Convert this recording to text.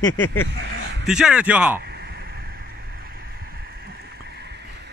的确是挺好。